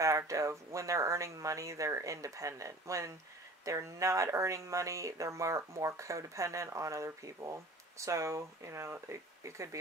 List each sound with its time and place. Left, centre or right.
0.0 s speech: right